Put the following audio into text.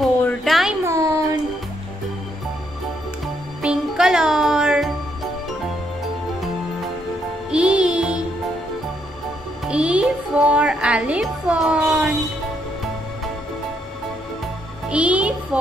For diamond. Pink color. E. E for elephant. E.